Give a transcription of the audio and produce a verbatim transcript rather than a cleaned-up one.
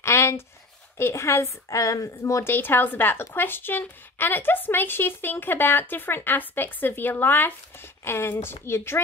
And it has um, more details about the question, and it just makes you think about different aspects of your life and your dreams.